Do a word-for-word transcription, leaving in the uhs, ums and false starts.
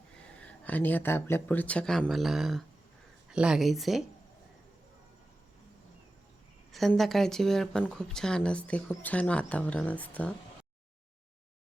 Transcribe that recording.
आणि आता आपल्या पुढच्या कामाला लागायचे. संध्याकाळची वेळ पण खूप छान असते, खूप छान वातावरण असतं.